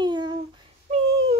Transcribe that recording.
Meow.